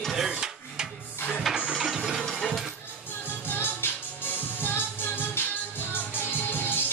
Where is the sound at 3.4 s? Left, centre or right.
Left.